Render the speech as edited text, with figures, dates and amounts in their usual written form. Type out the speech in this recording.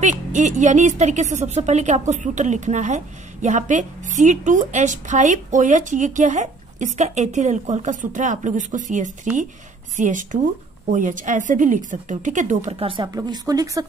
यानी इस तरीके से सबसे पहले कि आपको सूत्र लिखना है। यहाँ पे C2H5OH ये क्या है, इसका एथिल अल्कोहल का सूत्र है। आप लोग इसको CH3 CH2OH ऐसे भी लिख सकते हो, ठीक है। दो प्रकार से आप लोग इसको लिख सकते।